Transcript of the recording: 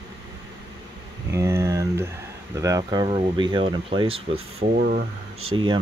And the valve cover will be held in place with 4 cm